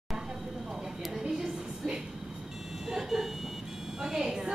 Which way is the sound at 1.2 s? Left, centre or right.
Centre.